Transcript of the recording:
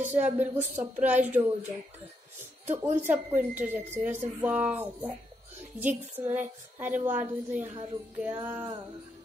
जैसे आप बिल्कुल सरप्राइज्ड हो जाते हैं, तो उन सबको इंटरजेक्शन, जैसे वाह, ये सुना, अरे वो आदमी तो यहाँ रुक गया।